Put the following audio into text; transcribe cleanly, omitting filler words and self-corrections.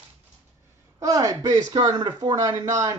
All right, base card number to 499.